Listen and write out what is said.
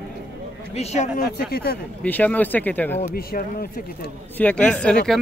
5,5dan o'tsa ketadi. 5,5dan o'tsa ketadi. O, 5,5dan o'tsa ketadi. Suyaklar iri.